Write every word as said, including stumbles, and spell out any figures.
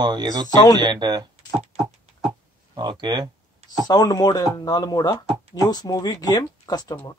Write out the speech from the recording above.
ஏதோ கேட்டியா என்கிட்ட. Okay. Sound mode நாலு Moda? News, movie, game, custom mode.